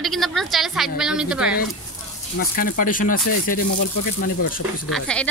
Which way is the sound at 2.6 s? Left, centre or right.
Left.